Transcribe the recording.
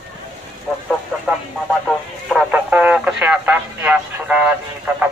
Untuk tetap mematuhi protokol kesehatan yang sudah ditetapkan.